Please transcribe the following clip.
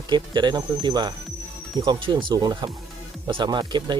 เก็บจะได้น้ำผึ้งที่ว่า มีความชื้นสูงนะครับ เราสามารถเก็บได้